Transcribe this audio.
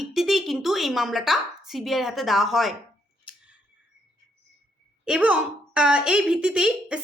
ভিত্তিতেই কিন্তু এই মামলাটা সিবিআইয়ের হাতে দেওয়া হয় এবং এই ভিত্তিতেই।